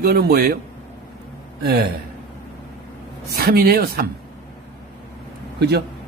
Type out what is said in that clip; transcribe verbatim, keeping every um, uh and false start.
이거는 뭐예요? 예. 삼이네요, 삼. 그죠?